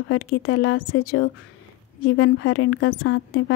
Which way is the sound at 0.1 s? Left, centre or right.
Left.